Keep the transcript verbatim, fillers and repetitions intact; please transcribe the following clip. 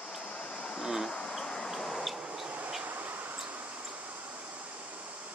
Ừ.